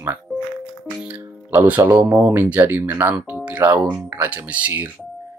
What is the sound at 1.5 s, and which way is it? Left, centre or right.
Speech, right.